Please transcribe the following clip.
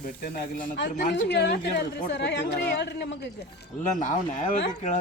ಭೇಟಿನೇ ಆಗಿಲ್ಲ ಅನ್ನೋ ಅಂತ ನೀವು ಮಾನಸಿಕ ನಿಮ್ಗೆ ರಿಪೋರ್ಟ್ ಹೇಳತ್ತೀರಲ್ರಿ ಸರ್, ಹೆಂಗ್ರಿ ಹೇಳ್ರಿ ನಿಮಗೆ ಈಗ? ಅಲ್ಲ, ನಾವು ನ್ಯಾಯವಾಗಿ ಕೇಳ.